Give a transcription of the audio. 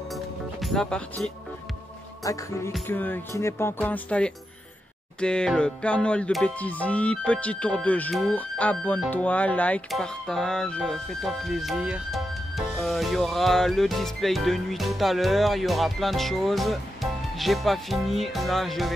La partie acrylique qui n'est pas encore installée. C'était le Père Noël de Béthisy, petit tour de jour, abonne-toi, like, partage, fais-toi plaisir. Il y aura le display de nuit tout à l'heure, il y aura plein de choses. J'ai pas fini, là je vais.